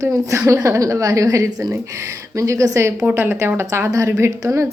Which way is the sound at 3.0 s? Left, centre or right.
Right.